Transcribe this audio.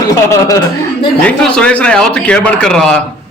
ಹೆಂಗು ಸುರೇಶ್ನ ಯಾವತ್ತು ಕೇಳ್ಬಾರ್ಕರ್ರ.